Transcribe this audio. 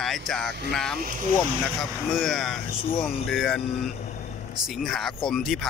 ายจากน้ำท่วมนะครับเมื่อช่วงเดือน สิงหาคมที่ผ่าน